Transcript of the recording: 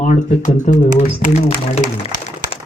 ಮಾಡ್ತಕ್ಕಂಥ ವ್ಯವಸ್ಥೆ ನಾವು ಮಾಡಿದ್ವಿ.